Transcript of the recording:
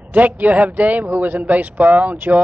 Dick, you have Dave, who was in baseball.